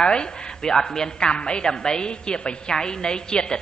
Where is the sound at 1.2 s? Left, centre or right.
Left.